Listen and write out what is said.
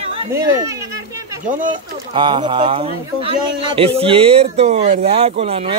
Mire, yo no estoy confiado en nada. Es cierto, ¿verdad? Con la nueva.